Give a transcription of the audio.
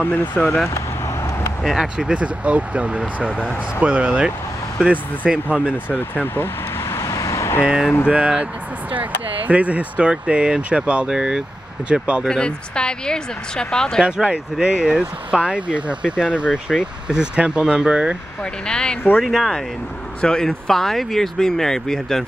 Minnesota. And actually, this is Oakdale, Minnesota. Spoiler alert. But this is the St. Paul, Minnesota Temple. And on this historic day. Today's a historic day in Shep Alder, in Shep Alderdom. It's 5 years of Shep Alder. That's right. Today is 5 years, our 5th anniversary. This is temple number 49. 49. So in 5 years of being married, we have done